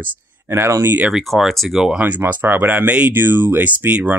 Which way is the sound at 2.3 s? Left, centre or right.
Right.